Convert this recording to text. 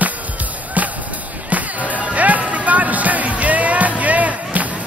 Everybody say yeah, yeah.